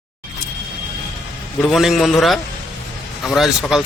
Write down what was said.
Good morning বন্ধুরা, আমরা আজ সকাল।